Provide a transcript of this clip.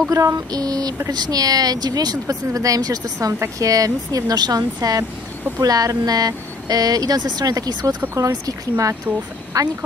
Ogrom i praktycznie 90% wydaje mi się, że to są takie nic nie wnoszące, popularne, idące w stronę takich słodko-kolońskich klimatów, ani